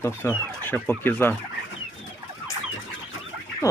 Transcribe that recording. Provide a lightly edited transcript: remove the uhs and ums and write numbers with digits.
То все ще поки за.